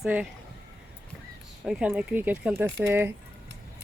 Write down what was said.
ওইখানে ক্রিকেট খেলতেছে।